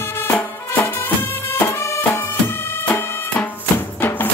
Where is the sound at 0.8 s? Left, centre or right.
Left.